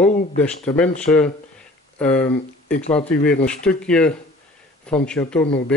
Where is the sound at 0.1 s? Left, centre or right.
Left.